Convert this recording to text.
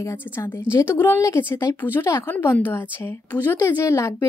গেছে চাঁদে। যেহেতু গ্রহণ লেগেছে তাই পুজোটা এখন বন্ধ আছে। পুজোতে যে লাগবে।